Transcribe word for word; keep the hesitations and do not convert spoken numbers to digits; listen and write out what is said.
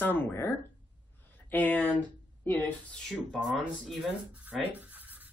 Somewhere. And, you know, shoot, bonds even, right?